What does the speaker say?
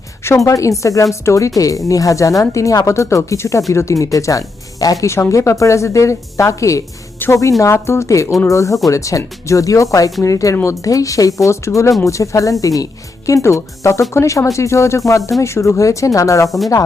সোমবার ইনস্টাগ্রাম স্টোরিতে নেহা জানান, তিনি আপাতত কিছুটা বিরতি নিতে চান। একই সঙ্গে পাপারাজিদের তাকে ছবি না তুলতে অনুরোধও করেছেন। যদিও কয়েক মিনিটের মধ্যেই সেই পোস্টগুলো মুছে ফেলেন তিনি, কিন্তু ততক্ষণে সামাজিক যোগাযোগ মাধ্যমে শুরু হয়েছে নানা রকমের।